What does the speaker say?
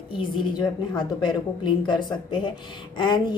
Easily जो है अपने हाथों पैरों को क्लीन कर सकते हैं। एंड।